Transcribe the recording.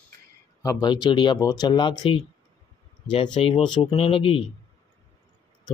अब भाई चिड़िया बहुत चालाक थी, जैसे ही वो सूखने लगी।